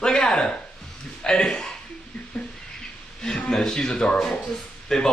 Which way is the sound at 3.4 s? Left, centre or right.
Centre.